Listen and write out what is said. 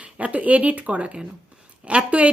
এত এডিট করা কেন? এত।